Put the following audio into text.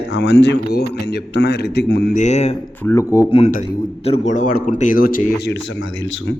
ఆ మంచి నేను చెప్తున్నా, రితిక్ ముందే ఫుల్ కోపం ఉంటుంది. ఇద్దరు గొడవ ఆడుకుంటే ఏదో చేసి ఇడుస్తారు నాకు తెలుసు.